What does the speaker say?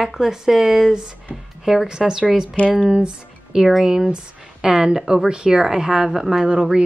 Necklaces, hair accessories, pins, earrings, and over here I have my little